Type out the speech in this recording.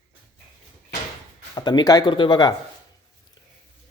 आता मी काय करतोय बघा.